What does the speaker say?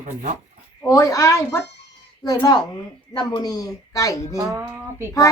เพิ่นเนาะ โอ้ย อายเบิด เอื้อยน้องนำหมู่นี่ใกล้นี่ อ๋อ ปีก